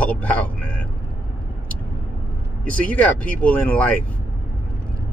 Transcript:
About, man. You see, you got people in life.